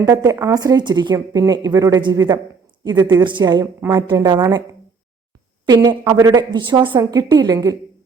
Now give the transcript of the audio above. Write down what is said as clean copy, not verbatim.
ബന്ധത്തെ ആശ്രയിച്ചിരിക്കും പിന്നെ ഇവരുടെ ജീവിതം. ഇത് തീർച്ചയായും മാറ്റേണ്ടതാണ്. പിന്നെ അവരുടെ വിശ്വാസം കിട്ടിയില്ലെങ്കിൽ.